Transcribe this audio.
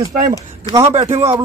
इस टाइम कहाँ बैठे हुए आप?